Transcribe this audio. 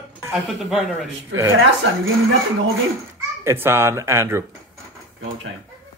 I put the burn already. Get ass on. You gave me nothing the whole game. It's on Andrew. Go, Chaim.